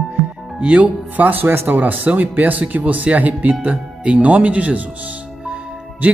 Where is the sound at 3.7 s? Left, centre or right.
Right.